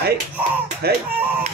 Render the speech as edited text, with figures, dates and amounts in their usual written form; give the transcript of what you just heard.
Hey, hey.